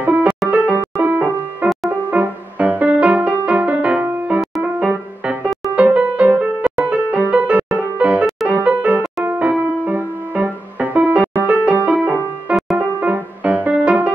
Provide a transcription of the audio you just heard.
(no speech)